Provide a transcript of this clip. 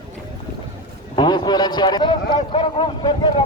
DSP.